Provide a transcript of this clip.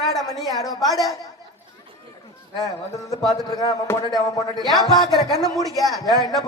ஆடாம நீ ஆடுவ பாடு. வந்ததுல இருந்து பாத்துட்டு இருக்கேன், அவன் பொண்டாட்டி அவன் பொண்டாட்டி. ஏன் பாக்குற? கண்ணை மூடிக்க. ஏன் என்ன?